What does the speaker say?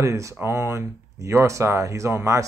Is on your side. He's on my